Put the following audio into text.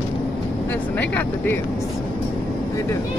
Listen, they got the deals. They do.